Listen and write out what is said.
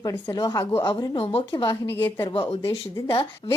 ಪಡಿಸಲು ಹಾಗೂ ಅವರನ್ನು ಮುಖ್ಯವಾಹಿನಿಗೆ ತರುವ ಉದ್ದೇಶದಿಂದ.